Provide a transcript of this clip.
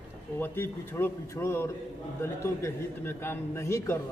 वो अति पिछड़ों और दलितों के हित में काम नहीं कर रहा।